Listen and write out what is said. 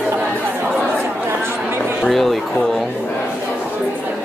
Really cool.